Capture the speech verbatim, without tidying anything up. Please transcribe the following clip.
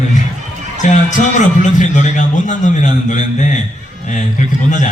제가 처음으로 불러드린 노래가 못난 놈이라는 노래인데 예, 그렇게 못나지.